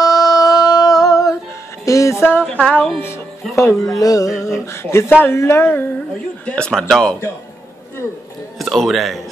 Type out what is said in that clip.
Is a house for love. 'Cause I learned. That's my dog. His old ass.